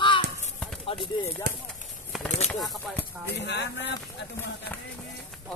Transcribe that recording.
Oh, di dieu ya. Di handap atuh mah kadenge.